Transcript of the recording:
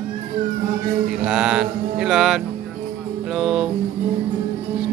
Dilan, Dilan. Halo.